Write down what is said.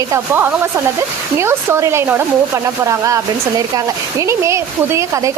கேட்டப்போ அவங்க சொன்னது நியூ ஸ்டோரி லைனோட மூவ் பண்ண போகிறாங்க அப்படின்னு சொல்லியிருக்காங்க. இனிமே புதிய கதை.